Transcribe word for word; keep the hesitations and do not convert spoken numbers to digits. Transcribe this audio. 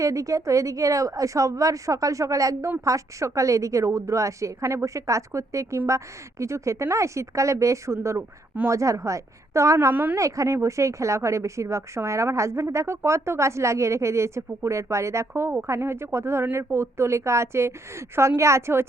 এদিকে তো এদিকে সবার সকাল সকাল একদম ফার্স্ট সকালে এদিকে রৌদ্র আসে। এখানে বসে কাজ করতে কিংবা কিছু খেতে না শীতকালে বেশ সুন্দর মজার হয়। তো আমার মাম্মাম না এখানে বসেই খেলা করে বেশিরভাগ সময়। আর আমার হাজব্যান্ড দেখো কত গাছ লাগিয়ে রেখে দিয়েছে পুকুরের পাড়ে। দেখো ওখানে হচ্ছে কত ধরনের পৌত্তলিকা আছে, সঙ্গে আছে হচ্ছে।